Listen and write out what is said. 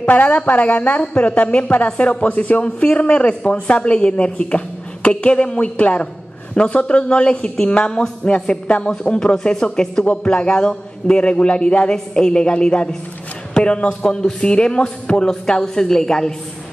Preparada para ganar, pero también para hacer oposición firme, responsable y enérgica. Que quede muy claro. Nosotros no legitimamos ni aceptamos un proceso que estuvo plagado de irregularidades e ilegalidades, pero nos conduciremos por los cauces legales.